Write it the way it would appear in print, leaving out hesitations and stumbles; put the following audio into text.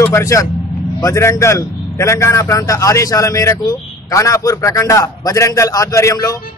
పరిషత్ బజరంగ్ దళ్ తెలంగాణ ప్రాంత ఆదేశాల మేరకు ఖానాపూర్ ప్రఖండ బజరంగ్ దళ్ ఆధ్వర్యంలో